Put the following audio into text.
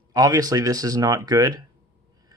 Obviously, this is not good.